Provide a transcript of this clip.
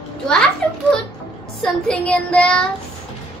Do I have to put something in this?